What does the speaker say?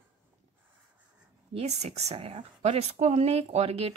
ये 6 आया और इसको हमने एक और गेट।